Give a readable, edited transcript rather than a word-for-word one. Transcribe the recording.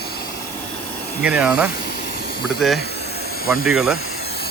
ഇങ്ങനെയാണ് ഇവിടുത്തെ വണ്ടികൾ.